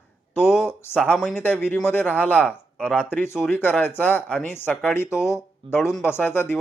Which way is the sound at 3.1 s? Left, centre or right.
Left.